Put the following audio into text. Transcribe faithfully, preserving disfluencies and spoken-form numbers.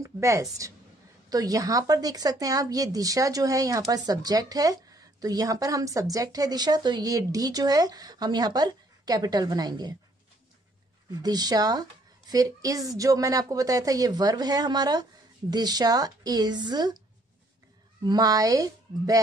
Best. तो यहाँ पर देख सकते हैं आप, ये दिशा जो है यहाँ पर सब्जेक्ट है, तो यहाँ पर हम सब्जेक्ट है दिशा, तो ये डी जो है हम यहाँ पर कैपिटल बनाएंगे, दिशा। फिर इज जो मैंने आपको बताया था ये वर्ब है हमारा, दिशा is my.